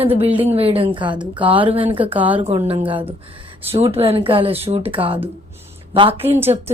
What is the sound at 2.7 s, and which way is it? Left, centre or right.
Speech, right.